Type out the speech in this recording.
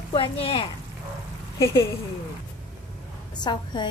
Qua nha. Sau khi.